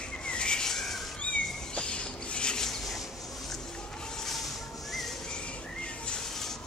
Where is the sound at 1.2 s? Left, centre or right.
Left.